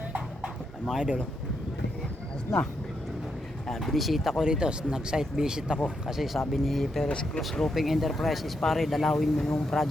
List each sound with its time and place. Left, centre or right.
0.9 s speech: centre
3.7 s speech: centre
7.1 s speech: centre
7.7 s speech: centre